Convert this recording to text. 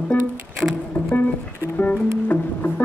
(no speech)